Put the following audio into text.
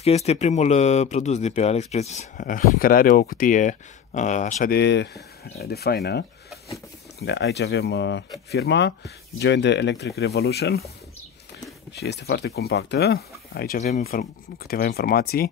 Este primul produs de pe AliExpress care are o cutie așa de faină. De aici avem firma Join the Electric Revolution și este foarte compactă. Aici avem câteva informații.